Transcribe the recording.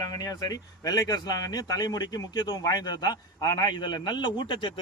சரி, வெள்ளை கரிசலாங்கண்ணியும் தலைமுடிக்கு முக்கியத்துவம் வாய்ந்தது தான். ஆனா இதுல நல்ல ஊட்டச்சத்து.